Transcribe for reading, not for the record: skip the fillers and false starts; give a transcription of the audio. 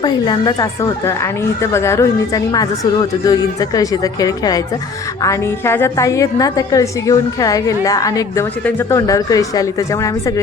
पहिल्यांदाच असं होतं. आणि इथं बघा, रोहिणीचं आणि माझं सुरू होतं दोघींचं कळशीचा खेळ खेळायचं. आणि ह्या ज्या ताई आहेत ना, त्या कळशी घेऊन खेळायला गेल्या आणि एकदम अशी त्यांच्या तोंडावर कळशी आली, त्याच्यामुळे आम्ही सगळे.